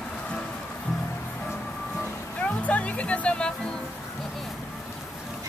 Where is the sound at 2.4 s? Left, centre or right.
Left.